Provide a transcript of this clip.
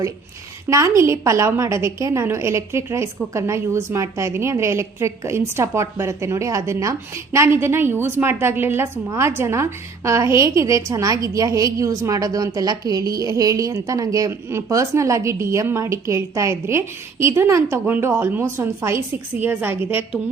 ನಾನಿಲ್ಲಿ ಪಲಾವ್ ಮಾಡೋದಕ್ಕೆ ನಾನು ಎಲೆಕ್ಟ್ರಿಕ್ ರೈಸ್ ಕುಕ್ಕರ್ನ ಯೂಸ್ ಮಾಡ್ತಾ ಇದ್ದೀನಿ. ಅಂದರೆ ಎಲೆಕ್ಟ್ರಿಕ್ ಇನ್ಸ್ಟಾಪಾಟ್ ಬರುತ್ತೆ ನೋಡಿ, ಅದನ್ನು. ನಾನು ಇದನ್ನು ಯೂಸ್ ಮಾಡಿದಾಗಲೆಲ್ಲ ಸುಮಾರು ಜನ ಹೇಗಿದೆ, ಚೆನ್ನಾಗಿದೆಯಾ, ಹೇಗೆ ಯೂಸ್ ಮಾಡೋದು ಅಂತೆಲ್ಲ ಕೇಳಿ ಹೇಳಿ ಅಂತ ನನಗೆ ಪರ್ಸ್ನಲ್ ಆಗಿ DM ಮಾಡಿ ಕೇಳ್ತಾ ಇದ್ರಿ. ಇದು ನಾನು ತಗೊಂಡು ಆಲ್ಮೋಸ್ಟ್ ಒಂದು 5-6 ಇಯರ್ಸ್ ಆಗಿದೆ. ತುಂಬ.